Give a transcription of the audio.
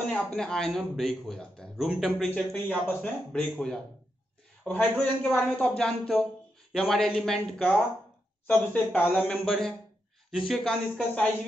अपने अपने आयन में ब्रेक हो जाता है, रूम टेम्परेचर पे ही आपस में ब्रेक हो जाता है। अब हाइड्रोजन के बारे में तो आप जानते हो, ये हमारे एलिमेंट का सबसे पहला मेंबर है, जिसके कारण इसका साइज।